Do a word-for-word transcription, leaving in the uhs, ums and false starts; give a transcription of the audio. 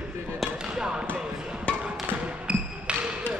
对对对，这样。对。